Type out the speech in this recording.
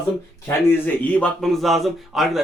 Kendinize iyi bakmanız lazım. Arkadaşlar.